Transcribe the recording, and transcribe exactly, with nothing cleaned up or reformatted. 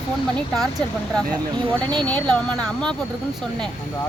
Phone பண்ணி torture பண்ணுறாங்க. நீ உடனே நேரில் வாமா, நான் அம்மா போட்டிருக்குன்னு சொன்னேன்.